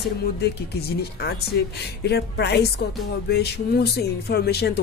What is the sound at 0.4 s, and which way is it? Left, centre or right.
Speech, left.